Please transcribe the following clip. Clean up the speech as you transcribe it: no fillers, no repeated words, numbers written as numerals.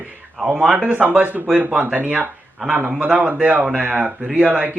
அவன் மாட்டுக்கு சம்பாதிச்சுட்டு போயிருப்பான் தனியாக. ஆனால் நம்ம தான் வந்து அவனை பெரிய ஆளாக்கி.